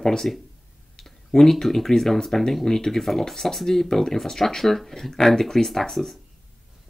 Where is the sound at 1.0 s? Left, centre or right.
Centre.